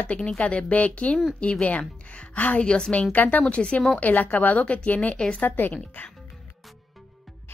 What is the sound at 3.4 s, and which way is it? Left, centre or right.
Speech, centre.